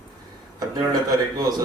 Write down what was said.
17ನೇ ತಾರೀಕು.